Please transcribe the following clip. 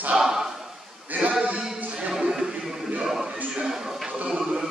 자, 내가 이 자리에 오는 이유는요, 일주일에 한 번. 어떤 분들은